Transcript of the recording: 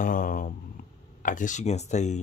I guess you can say,